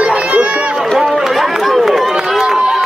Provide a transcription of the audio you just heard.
High School.